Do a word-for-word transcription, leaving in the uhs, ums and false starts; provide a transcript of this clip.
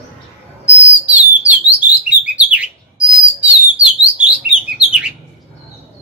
(no speech)